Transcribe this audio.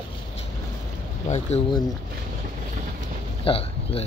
Like it when, yeah,